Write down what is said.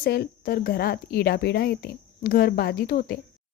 असेल तर घरात इडापिडा येते, घर बाधित होते.